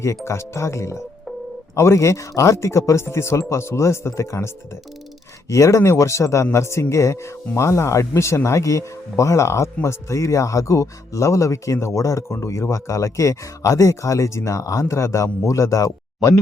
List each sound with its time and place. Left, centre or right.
0.3 s speech: left